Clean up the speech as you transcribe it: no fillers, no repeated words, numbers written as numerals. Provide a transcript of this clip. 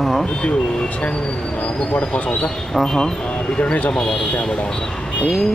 त्यो छ्याङ मुखबाट खसाउँछ, भित्र नै जम्मा भएर त्यहाँबाट आउँछ। ए।